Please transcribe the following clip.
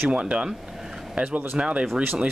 You want done, as well as now they've recently